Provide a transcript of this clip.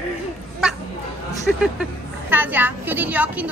Stasia, chiudi gli occhi.